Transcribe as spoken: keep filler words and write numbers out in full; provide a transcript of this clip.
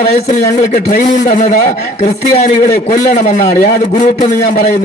വയസ്സിൽ ഞങ്ങൾക്ക് ട്രെയിനിങ് തന്നത് ക്രിസ്ത്യാനികളെ കൊല്ലണമെന്നാണ്. യാത് ഗ്രൂപ്പ് എന്ന് ഞാൻ പറയുന്നു.